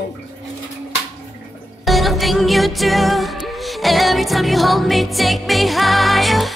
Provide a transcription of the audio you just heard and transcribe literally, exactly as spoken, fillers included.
Little thing you do, every time you hold me, take me higher.